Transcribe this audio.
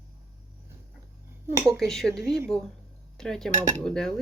Ну, поки що дві, бо третя, мабуть, буде.